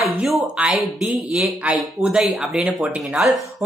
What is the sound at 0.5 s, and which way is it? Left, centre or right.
Speech, centre.